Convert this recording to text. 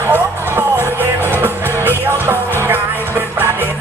6 โมงเย็น เดี๋ยวต้องก๋ายเป๋นประเด็น